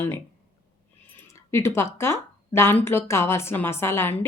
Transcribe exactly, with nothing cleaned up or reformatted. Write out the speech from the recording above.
ఇటు పక్క దాంట్లో కావాల్సిన మసాలా అండి.